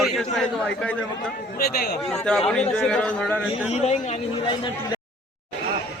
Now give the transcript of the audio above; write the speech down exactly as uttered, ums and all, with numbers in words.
Orchestra आहे तो ऐकायचा आहे फक्त. तर आपण एन्जॉय करा थोडा नंतर.